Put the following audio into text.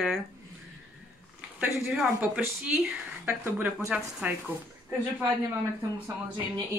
Takže když vám poprší, tak to bude pořád v cajku. Každopádně máme k tomu samozřejmě i